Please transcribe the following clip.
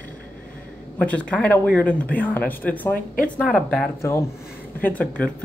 Which is kind of weird, and to be honest, it's like, it's not a bad film. It's a good film.